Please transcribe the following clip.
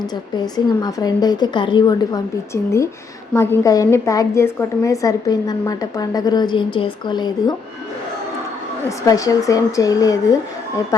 అని చెప్పేసి ఇంకా మా ఫ్రెండ్ అయితే కర్రీ వండి పంపించింది. మాకు ఇంకా అవన్నీ ప్యాక్ చేసుకోవటమే సరిపోయిందనమాట. పండగ రోజు ఏం చేసుకోలేదు, స్పెషల్స్ ఏం చేయలేదు.